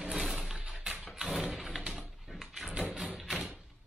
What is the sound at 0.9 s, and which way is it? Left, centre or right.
Dog, centre.